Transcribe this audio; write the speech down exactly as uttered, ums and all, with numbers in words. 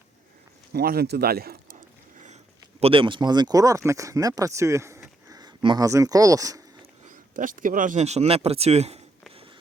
Можемо йти далі. Подивимось, магазин "Курортник" не працює. Магазин "Колос" теж таке враження, що не працює.